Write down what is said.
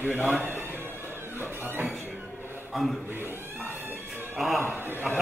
You and I promise you, I'm the real athlete. Ah.